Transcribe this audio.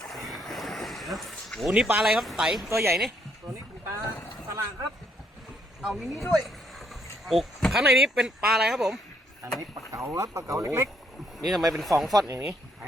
โอ้นี่ปลาอะไรครับไตตัวใหญ่นี่ ตัวนี้เป็นปลาสลากครับ เอามินิด้วย โอ้ข้างในนี้เป็นปลาอะไรครับผม อันนี้ปลาเก๋าครับปลาเก๋าเล็ก นี่ทำไมเป็นฟองฟอดอย่างนี้